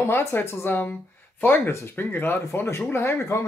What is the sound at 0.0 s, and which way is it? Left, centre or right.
Speech, left.